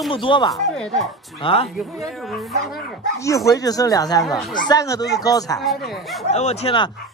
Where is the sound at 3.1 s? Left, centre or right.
Centre.